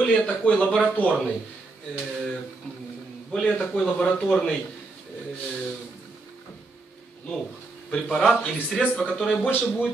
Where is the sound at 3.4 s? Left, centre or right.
Centre.